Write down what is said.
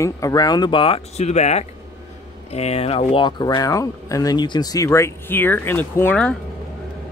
Around the box to the back, and I walk around, and then you can see right here in the corner,